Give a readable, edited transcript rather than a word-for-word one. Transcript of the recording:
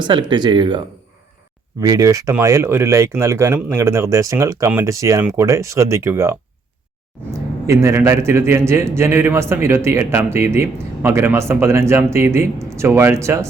Select ചെയ്യുക. Video ഇഷ്ടമായാൽ ഒരു ലൈക്ക് നൽകാനും നിങ്ങളുടെ നിർദ്ദേശങ്ങൾ കമൻറ്റ് ചെയ്യാനും കൂടെ ശ്രദ്ധിക്കുക. ഇന്ന് 2025 ജനുവരി മാസം 28-ാം തീയതി, മകരമാസം 15-ാം തീയതി, ചൊവ്വാഴ്ച.